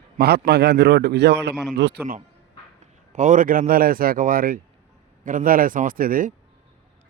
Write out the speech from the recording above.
Mahatma Gandhi road విజయవాడలో మనం చూస్తున్నాం. పౌర గ్రంథాలయ శాఖ వారి గ్రంథాలయ సంస్థ ఇది.